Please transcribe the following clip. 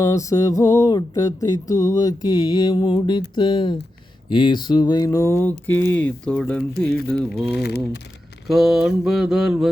ஓட்டத்தை துவக்கியே முடித்த இயேசுவை நோக்கி தொடர்ந்திடுவோம். காண்பதால்.